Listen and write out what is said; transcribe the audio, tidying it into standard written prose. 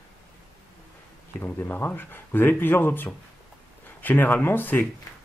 qui est donc démarrage, vous avez plusieurs options. Généralement, c'est